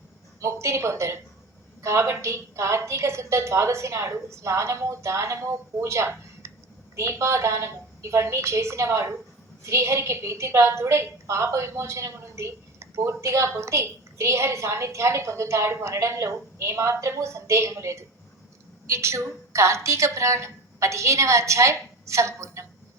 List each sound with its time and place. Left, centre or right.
0.3 s a woman's voice: right